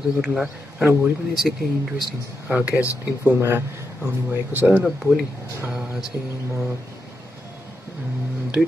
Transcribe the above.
गर्नुहोला। र भोलि पनि चाहिँ केही इन्ट्रेस्टिङ ग्याजेट इन्फोमा आउनुभएको छ। र भोलि चाहिँ म दुई।